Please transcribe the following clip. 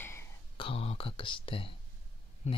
顔を隠して。ね。